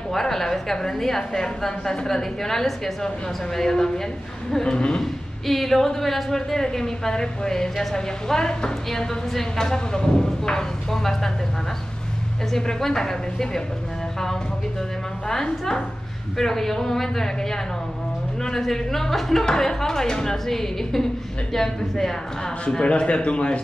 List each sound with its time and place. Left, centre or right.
0.1 s speech: centre
5.0 s speech: centre
12.4 s speech: centre
15.2 s speech: centre
22.8 s speech: left